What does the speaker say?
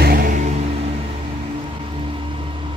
(no speech)